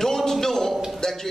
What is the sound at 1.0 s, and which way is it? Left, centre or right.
Speech, left.